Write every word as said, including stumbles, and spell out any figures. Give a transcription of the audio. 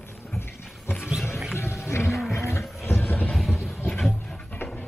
I know, right?